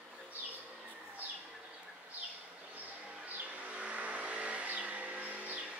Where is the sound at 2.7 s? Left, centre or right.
Centre.